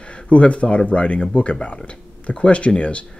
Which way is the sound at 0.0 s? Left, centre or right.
Left.